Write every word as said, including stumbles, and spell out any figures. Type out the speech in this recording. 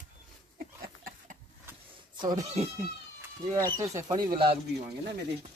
Sorry, ये ऐसे से फनी व्लॉग भी होंगे ना मेरी।